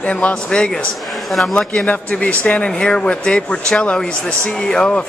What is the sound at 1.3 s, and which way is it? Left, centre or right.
Speech, centre.